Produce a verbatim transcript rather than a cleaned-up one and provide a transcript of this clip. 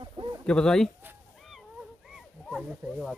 ¿Qué pasó ahí?